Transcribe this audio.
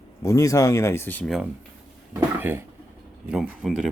문의사항이나 있으시면 옆에 이런 부분들에.